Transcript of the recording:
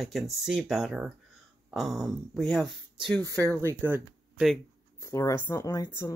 I can see better. We have two fairly good big fluorescent lights in